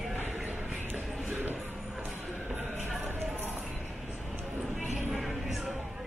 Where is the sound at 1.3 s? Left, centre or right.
Right.